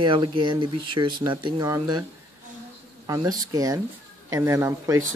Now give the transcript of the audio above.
Nail again to be sure there's nothing on the skin, and then I'm placing